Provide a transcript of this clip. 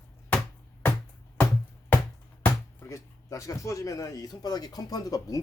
그렇게 날씨가 추워지면은 이 손바닥이 컴파운드가.